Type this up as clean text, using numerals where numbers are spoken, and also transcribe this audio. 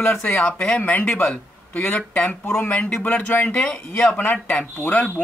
से यहाँ पे है मैंडिबल, तो ये जो टेम्पोरोमैंडिबुलर जॉइंट है ये अपना टेम्पोरल।